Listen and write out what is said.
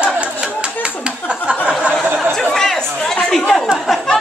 She won't kiss him. Too fast. I know.